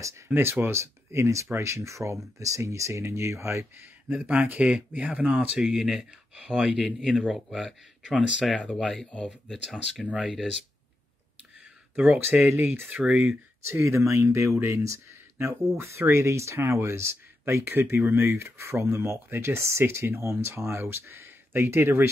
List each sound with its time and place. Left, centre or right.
0.3 s speech: right
4.1 s speech: centre
5.6 s speech: centre
7.0 s speech: centre
8.2 s speech: centre
8.6 s speech: centre
11.9 s speech: centre
12.4 s speech: right
13.0 s speech: centre
13.8 s speech: right